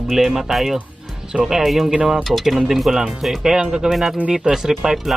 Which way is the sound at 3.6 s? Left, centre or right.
Right.